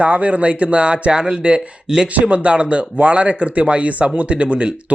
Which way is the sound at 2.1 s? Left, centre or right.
Right.